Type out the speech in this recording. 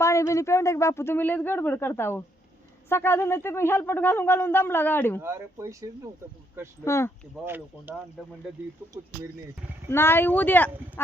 पाणी बिणी पिऊन द्या की बापू, तुम्ही लयच गडबड करता हो. सकाळ ते हेलपट घालून घालून दमला गाडी. अरे पैसेच नव्हतं कसलं. ते बाळू कोंडा आणलं म्हणलं दी तू कोथमीर न्यायची. नाही, उद्या.